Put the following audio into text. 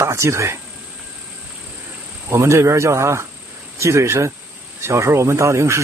大鸡腿，我们这边叫它鸡腿参。小时候我们当零食。